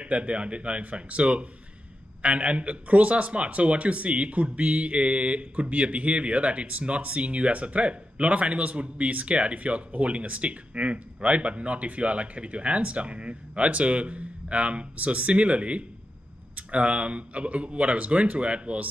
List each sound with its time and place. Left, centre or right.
0.0 s a man's voice: right